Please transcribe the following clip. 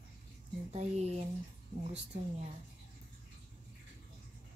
Hintayin kung gusto niya.